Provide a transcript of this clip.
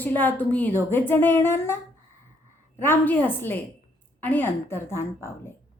तुम्ही दोघेच जण येणार ना? रामजी हसले आणि अंतर्धान पावले.